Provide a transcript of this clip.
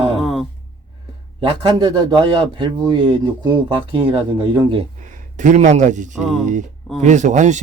약한 데다 놔야 밸브에 이제 고무 바킹이라든가 이런 게 덜 망가지지. 그래서 환수.